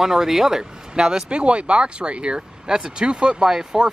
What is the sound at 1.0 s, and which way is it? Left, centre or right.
Speech, right.